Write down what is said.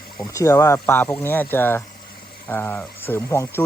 ผมเชื่อว่าปลาพวกนี้จะ เสริมฮวงจุ้ย